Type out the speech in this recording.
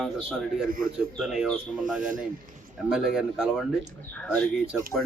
కృష్ణారెడ్డి గారికి కూడా చెప్తాను, ఏ అవసరం ఉన్నా కానీ ఎమ్మెల్యే గారిని కలవండి, వారికి చెప్పండి.